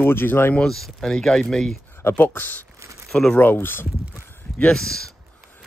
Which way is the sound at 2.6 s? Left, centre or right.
Centre.